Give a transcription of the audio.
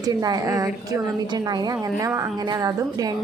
Q നിന്നിട്ടുണ്ടായിന്. അങ്ങനെ അതും.